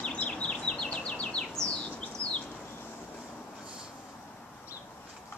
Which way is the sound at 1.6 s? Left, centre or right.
Left.